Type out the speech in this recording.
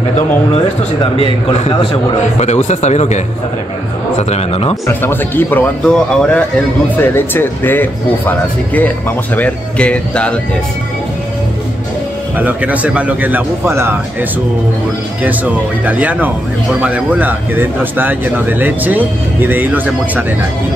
Me tomo uno de estos y también, colocado seguro. ¿Pues te gusta? ¿Está bien o qué? Está tremendo. Está tremendo, ¿no? Estamos aquí probando ahora el dulce de leche de búfala, así que vamos a ver qué tal es. Para los que no sepan lo que es la búfala, es un queso italiano en forma de bola que dentro está lleno de leche y de hilos de mozzarella.